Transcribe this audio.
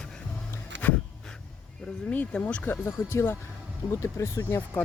Розумієте, мошка захотіла бути присутня в кадрі.